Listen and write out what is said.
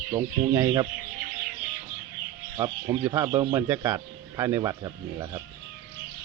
หลวงปู่ใหญ่ครับ ครับผมจะพาเบิ่งบรรยากาศภายในวัดครับนี่แหละครับ